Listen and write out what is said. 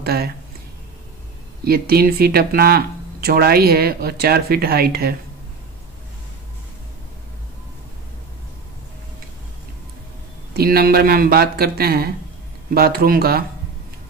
है। ये 3 फीट अपना चौड़ाई है और 4 फीट हाइट है। 3 नंबर में हम बात करते हैं बाथरूम का।